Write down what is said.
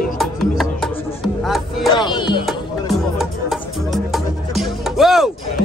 Assim, ó. Uou!